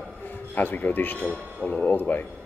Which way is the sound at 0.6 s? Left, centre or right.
Left.